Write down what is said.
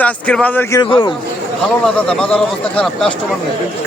আজকের বাজার কিরকম? ভালো না দাদা, বাজার অবস্থা খারাপ, কাস্টমার নেই।